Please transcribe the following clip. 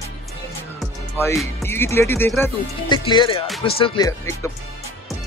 भाई टीवी की क्लियरिटी देख रहा है तू, कितने क्लियर है यार, क्रिस्टल क्लियर एकदम।